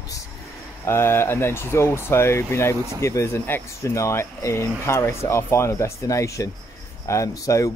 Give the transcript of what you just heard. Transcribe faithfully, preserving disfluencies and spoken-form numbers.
Uh, and then she's also been able to give us an extra night in Paris at our final destination. Um, so.